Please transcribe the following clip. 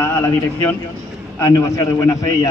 A la dirección a negociar de buena fe y a